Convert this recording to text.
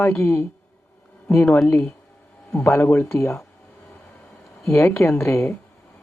ನೀನು ಅಲ್ಲಿ ಬಲಗೊಳ್ತೀಯ. ಏಕೆ ಅಂದರೆ.